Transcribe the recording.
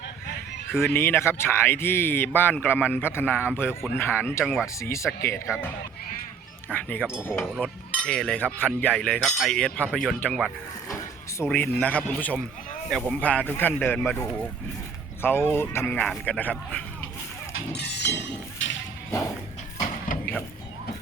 คืนนี้นะครับฉายที่บ้านกระมันพัฒนาอำเภอขุนหาญจังหวัดศรีสะเกษครับ อ่ะนี่ครับโอ้โหรถเท่เลยครับคันใหญ่เลยครับ IS ภาพยนตร์จังหวัด สุรินทร์นะครับคุณผู้ชมเดี๋ยวผมพาทุกท่านเดินมาดู เขาทำงานกันนะครับ นี่ครับ